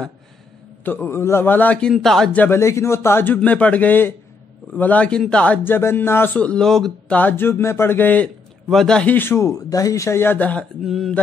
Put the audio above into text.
तो वलाकिन ताज्जब, लेकिन वो ताजुब में पड़ गए। वलाकिन ताज्जब अन्नासु, लोग ताज्जुब में पड़ गए। वदहिशु, दहिश या।